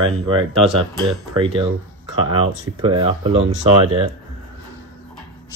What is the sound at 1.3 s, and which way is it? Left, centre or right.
Speech, centre.